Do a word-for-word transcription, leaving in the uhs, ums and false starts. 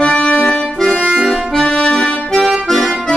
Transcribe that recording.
(no speech)